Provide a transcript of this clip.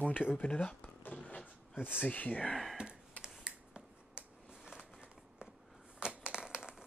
Going to open it up. Let's see here.